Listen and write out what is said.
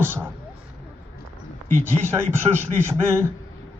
I dzisiaj przyszliśmy.